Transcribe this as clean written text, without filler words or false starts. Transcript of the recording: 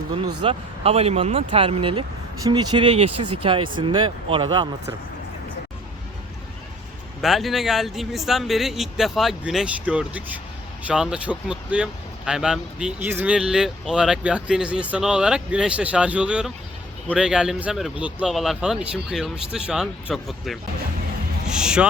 Olduğunuzda havalimanının terminali. Şimdi içeriye geçeceğiz, hikayesini de orada anlatırım. Berlin'e geldiğimizden beri ilk defa güneş gördük. Şu anda çok mutluyum. Yani ben bir İzmirli olarak, bir Akdeniz insanı olarak güneşle şarj oluyorum. Buraya geldiğimizden beri bulutlu havalar falan içim kıyılmıştı. Şu an çok mutluyum. Şu